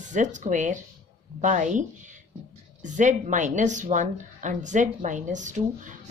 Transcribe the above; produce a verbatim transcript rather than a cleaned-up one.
Z square by z minus one and z minus two.